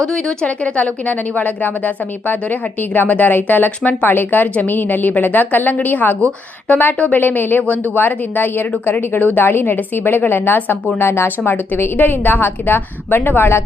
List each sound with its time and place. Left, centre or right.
0.0 s a woman's voice: centre
0.6 s speech: left